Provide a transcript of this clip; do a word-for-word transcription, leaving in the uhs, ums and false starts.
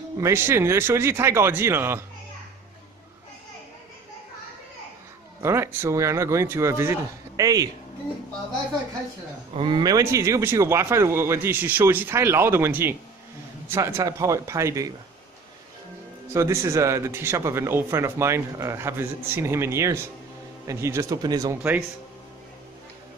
没事，你的手机太高级了啊。All right, so we are now going to uh, visit. A，给你把 WiFi 开起来。嗯，没问题，这个不是个 WiFi 的问问题，是手机太老的问题。再再拍拍一杯吧。So this is uh, the tea shop of an old friend of mine. Uh, haven't seen him in years, and he just opened his own place.